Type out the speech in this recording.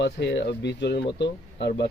আছে 20 জনের মতো, আর বাকি।